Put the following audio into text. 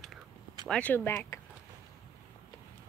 Watch your back.